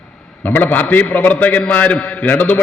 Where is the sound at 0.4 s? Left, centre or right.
Left.